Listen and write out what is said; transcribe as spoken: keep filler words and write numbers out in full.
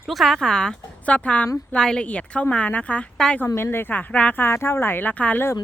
ลูกค้าค่ะ สอบถามรายละเอียดเข้ามานะคะ ใต้คอมเมนต์เลยค่ะ ราคาเท่าไหร่ ราคาเริ่ม